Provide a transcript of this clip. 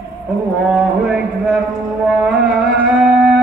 Allahu Ekber, Allah.